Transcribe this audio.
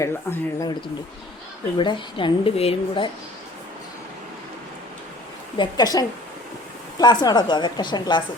വെള്ളം എടുത്തുണ്ട്. ഇവിടെ രണ്ട് പേരും കൂടെ വെക്കേഷൻ ക്ലാസ് നടക്കുക, വെക്കേഷൻ ക്ലാസ്.